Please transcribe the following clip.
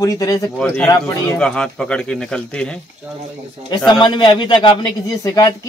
पूरी तरह से खराब पड़ी है। का हाथ पकड़ के निकलते हैं। इस संबंध में अभी तक आपने किसी से शिकायत की?